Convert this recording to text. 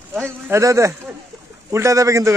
দে দে, উল্টা দেবে কিন্তু।